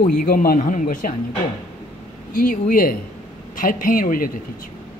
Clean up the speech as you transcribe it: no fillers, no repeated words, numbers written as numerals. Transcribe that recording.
꼭 이것만 하는 것이 아니고 이 위에 달팽이를 올려도 되죠.